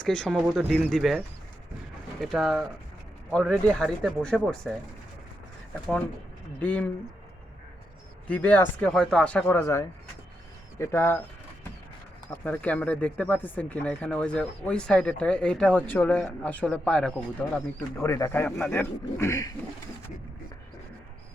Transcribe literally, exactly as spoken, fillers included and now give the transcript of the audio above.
আজকে সম্ভবত ডিম দিবে। এটা অলরেডি হাঁড়িতে বসে পড়ছে, এখন ডিম দিবে আজকে হয়তো, আশা করা যায়। এটা আপনারা ক্যামেরায় দেখতে পাচ্ছেন কিনা, এখানে ওই যে ওই সাইডেরটা, এইটা হচ্ছে হলে আসলে পায়রা কবুতর। আমি একটু ধরে দেখাই আপনাদের।